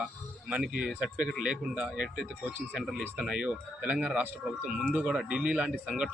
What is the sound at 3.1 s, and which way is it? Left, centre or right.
Speech, centre.